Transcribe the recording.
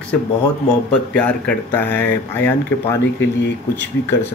से बहुत मोहब्बत प्यार करता है, आयान के पाने के लिए कुछ भी कर सकता।